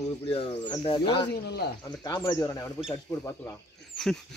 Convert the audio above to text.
அந்த யோசிக்கணும்ல. அந்த காமராஜ் வரானே, அவனை போய் சர்ச் போட்டு பார்க்கலாம்.